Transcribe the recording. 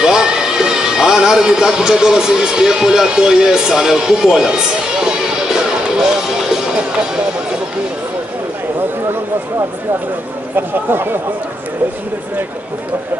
2, a naredni takmičar dolazi iz Prijepolja, to je Sanel Kukoljac.